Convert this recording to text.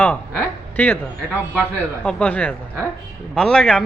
হ্যাঁ, ঠিক আছে, এটা অভ্যাস হয়ে যায়, অভ্যাস হয়ে যায়। হ্যাঁ, ভাল লাগে। আমি।